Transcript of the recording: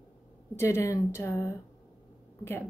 didn't get